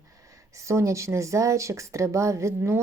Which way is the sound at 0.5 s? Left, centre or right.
Right.